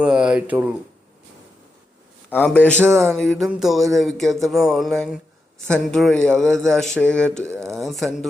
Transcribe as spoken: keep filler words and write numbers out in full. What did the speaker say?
ആയിട്ടുള്ളൂ. അപേക്ഷ നൽകിയിട്ടും തുക ലഭിക്കാത്തവർ ഓൺലൈൻ സെൻറ്റർ വഴി, അതായത് അക്ഷയ സെൻറ്റർ.